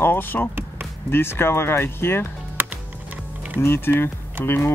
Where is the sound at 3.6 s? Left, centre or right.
Left.